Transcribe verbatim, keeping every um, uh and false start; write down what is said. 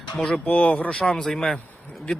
Може, по грошам займе від.